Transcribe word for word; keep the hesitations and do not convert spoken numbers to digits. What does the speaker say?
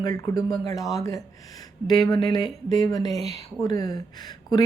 குடும்பங்களாக தேவனிலே தேவனே ஒரு குறி.